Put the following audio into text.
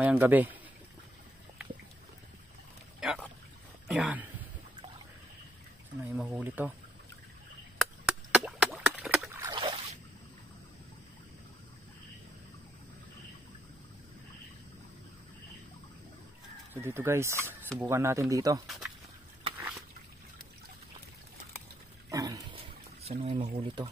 Mamayang gabi. Ayan. Sana ay mahuli to. So dito guys, subukan natin dito. Sana ay mahuli to.